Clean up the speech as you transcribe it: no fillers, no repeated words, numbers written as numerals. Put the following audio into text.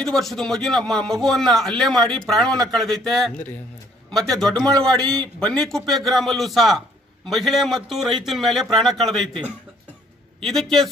5 ವರ್ಷದ ಮಗುವನ್ನ ಹಲ್ಲೆ ಮಾಡಿ ಪ್ರಾಣವನ್ನು ಕಳೆದೈತೆ. ಮತ್ತೆ ದೊಡ್ಡಮಳವಾಡಿ ಬನ್ನಿಕುಪ್ಪೆ ಗ್ರಾಮಲ್ಲೂ ಸಹ ಮಹಿಳೆ ಮತ್ತು ರೈತನ ಮೇಲೆ ಪ್ರಾಣ ಕಳೆದೈತೆ. ಇದಕ್ಕೆ.